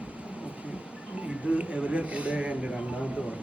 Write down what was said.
Okay, ഇത് ഇവരുടെ കൂടെ എന്റെ രണ്ടാമത്തെ വർക്ക്.